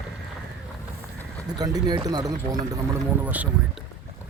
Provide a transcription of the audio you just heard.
ഇത് കണ്ടിന്യൂ ആയിട്ട് നടന്നു പോകുന്നുണ്ട് നമ്മൾ 3 വർഷമായിട്ട്.